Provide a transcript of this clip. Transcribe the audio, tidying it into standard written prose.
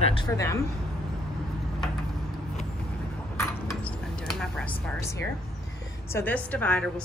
For them. I'm doing my breast bars here. So this divider will